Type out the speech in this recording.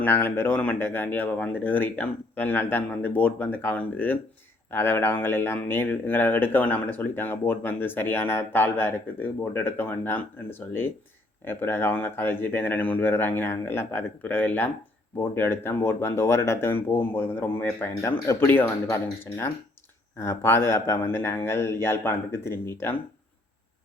நாங்களும் பெரோனமெண்ட்டுக்காண்டி அவள் வந்துட்டு ஏறிட்டோம். முதல் நாள் தான் வந்து போட் வந்து கவர்ந்தது. அதை விட அவங்க எல்லாம் நேவி எங்களை எடுக்க வேண்டாம்னு சொல்லிட்டாங்க. போட் வந்து சரியான தாழ்வாக இருக்குது, போட் எடுக்க வேண்டாம் என்று சொல்லி பிறகு அவங்க கதைச்சு பேருந்து 2-3 பேர் இறங்கினாங்க. அப்போ அதுக்கு பிறகு எல்லாம் போட்டு எடுத்தோம். போட் வந்து ஒவ்வொரு இடத்தையும் போகும்போது வந்து ரொம்பவே பயந்தோம். எப்படியோ வந்து பார்த்தீங்கன்னு சொன்னால் பாதுகாப்பாக வந்து நாங்கள் யாழ்ப்பாணத்துக்கு திரும்பிட்டோம்.